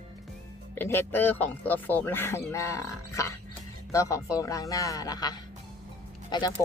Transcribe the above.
เป็น tester ของตัวโฟมล้างหน้าค่ะ ตัวของโฟมล้างหน้านะคะ ก็จะโฟ